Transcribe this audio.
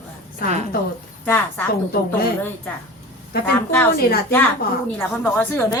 สามโต จ้าสามตัวตรงๆเลยจ้า ก็เป็นปูนี่ล่ะที่ จ้า มาบอก ปูนี่ล่ะเพิ่นบอกว่าซื้อเด้อ